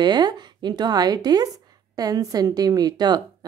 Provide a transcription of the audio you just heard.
Into height is 10 centimeter.